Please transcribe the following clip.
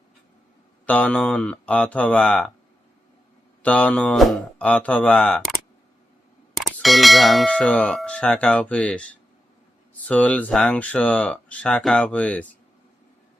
তনুন অথবা, তনুন অথবা। সুলঝাংশ শাখা অফিস, সুলঝাংশ শাখা অফিস।